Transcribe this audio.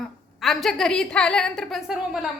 आमच्या घरी इथं आल्यानंतर पण सर्व मला.